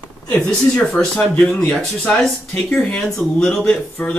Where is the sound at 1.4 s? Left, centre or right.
Left.